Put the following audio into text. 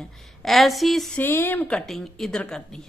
ऐसी same cutting इधर करनी है।